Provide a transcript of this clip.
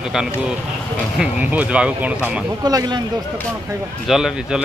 ଦୋକାନକୁ ବୁଝବାକୁ କ'ଣ ସାମାନ। ଭୋକ ଲାଗିଲାଣି ଦୋସ୍ତ, କ'ଣ ଖାଇବା? ଜଲେବି।